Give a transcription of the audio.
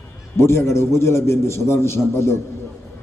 বটিয়াঘাটা উপজেলা বিএনপির সাধারণ সম্পাদক।